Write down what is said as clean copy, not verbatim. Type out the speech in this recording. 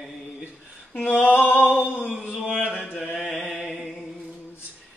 Those were the days.